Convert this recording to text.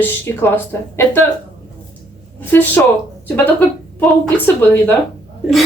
Трішечки класти. Это. Ти що? У тебя только пол пиццы буде, да?